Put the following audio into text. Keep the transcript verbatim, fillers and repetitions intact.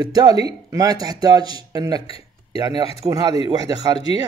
بالتالي ما تحتاج انك يعني راح تكون هذه وحده خارجية.